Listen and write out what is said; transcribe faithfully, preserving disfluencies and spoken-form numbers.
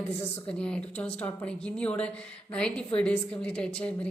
This is Sukanya. YouTube channel start பண்ணி இன்னியோட ninety five days complete ஆயிடுச்சு.